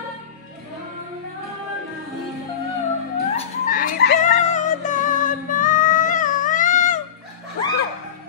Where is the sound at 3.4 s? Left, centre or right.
Left.